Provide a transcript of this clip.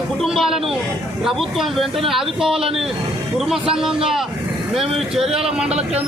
కుటుంబాలను ప్రభుత్వం వెంటనే ఆదుకోవాలని కురుమ సంఘంగా మేము ఈ చేర్యాల మండల కేంద్రం.